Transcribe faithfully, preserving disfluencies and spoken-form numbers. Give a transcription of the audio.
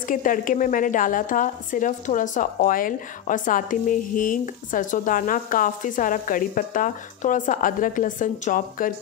इसके तड़के में मैंने डाला था सिर्फ थोड़ा सा ऑयल और साथ ही में हींग, सरसों दाना, काफ़ी सारा कड़ी पत्ता, थोड़ा सा अदरक लहसुन चॉप कर।